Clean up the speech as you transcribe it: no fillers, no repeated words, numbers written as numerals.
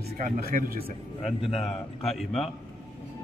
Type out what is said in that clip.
عندنا خير الجزائر. عندنا قائمة.